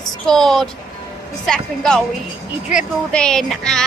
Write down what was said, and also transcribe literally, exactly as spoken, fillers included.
Scored the second goal. He, he dribbled in.